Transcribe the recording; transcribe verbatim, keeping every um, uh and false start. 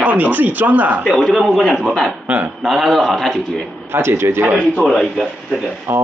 哦，你自己装的啊？对，我就跟木工讲怎么办？嗯，然后他说好，他解决，他解决，结果他就去做了一个这个。哦。